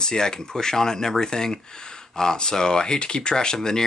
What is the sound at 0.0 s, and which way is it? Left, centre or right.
Speech, left.